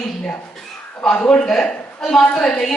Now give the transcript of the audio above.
ഇല്ല. അപ്പൊ അതുകൊണ്ട് അത് മാത്രമല്ല, ഈ